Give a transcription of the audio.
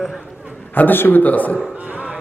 হাদিস শরীফে তো আছে।